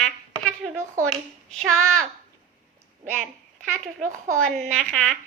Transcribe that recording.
ถ้าทุกๆคนชอบ แบบถ้าทุกๆคนนะคะ